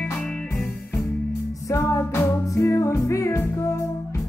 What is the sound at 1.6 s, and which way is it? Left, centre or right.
Music, left.